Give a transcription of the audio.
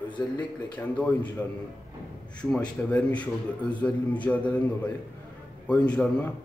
Özellikle kendi oyuncularının şu maçta vermiş olduğu özverili mücadeleden dolayı oyuncularıma.